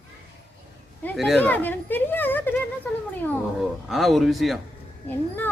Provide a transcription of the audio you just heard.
எனக்கு தெரியாதா? தெரியாது, எனக்கு தெரியாதா? தெரியாதுன்னு சொல்ல முடியும். ஓஹோ, ஆனால் ஒரு விஷயம். என்ன?